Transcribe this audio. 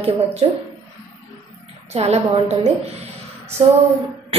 ఇవ్వచ్చు, చాలా బాగుంటుంది. సో.